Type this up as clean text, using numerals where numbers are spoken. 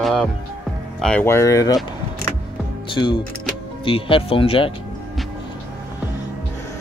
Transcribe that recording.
I wired it up to the headphone jack.